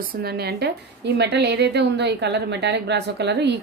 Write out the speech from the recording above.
వస్తుందండి. అంటే ఈ మెటల్ ఏదైతే ఉందో ఈ colour metallic brasso colour, ఈ